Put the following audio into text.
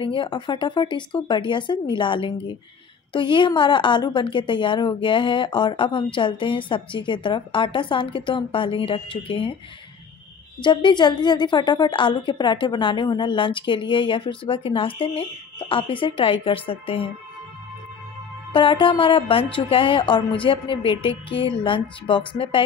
और फटाफट इसको बढ़िया से मिला लेंगे। तो ये हमारा आलू बनके तैयार हो गया है। और अब हम चलते हैं सब्जी के तरफ। आटा सान के तो हम पहले ही रख चुके हैं। जब भी जल्दी जल्दी फटाफट आलू के पराठे बनाने हो ना लंच के लिए या फिर सुबह के नाश्ते में, तो आप इसे ट्राई कर सकते हैं। पराठा हमारा बन चुका है और मुझे अपने बेटे के लंच बॉक्स में पैक।